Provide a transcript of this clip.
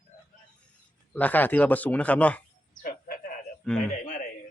ราคาถือว่าบ่สูงนะครับเนาะ ครับราคาแบบไปได้มาได้